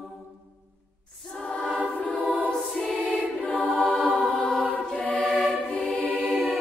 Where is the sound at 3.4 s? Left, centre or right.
Left.